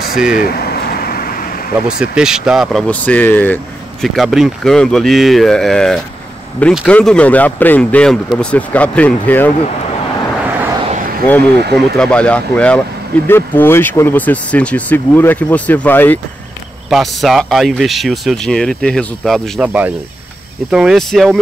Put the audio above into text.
Você testar, para você ficar brincando ali, brincando não, né? Aprendendo, para você ficar aprendendo como trabalhar com ela. E depois, quando você se sentir seguro, é que você vai passar a investir o seu dinheiro e ter resultados na Binance. Então esse é o meu